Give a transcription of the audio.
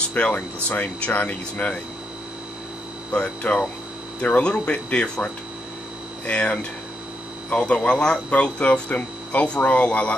Spelling the same Chinese name. But they're a little bit different, and although I like both of them, overall I like